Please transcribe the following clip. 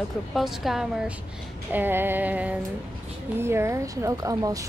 Ook weer paskamers. En hier zijn ook allemaal.